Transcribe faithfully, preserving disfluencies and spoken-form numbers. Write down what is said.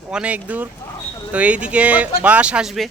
অনেক দূর। তো এইদিকে বাস আসবে।